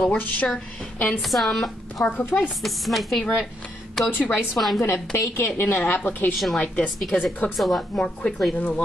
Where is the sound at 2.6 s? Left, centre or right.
Centre.